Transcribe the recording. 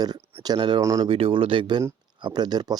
চ্যানেলের অন্যান্য ভিডিওগুলো দেখবেন। আপনাদের।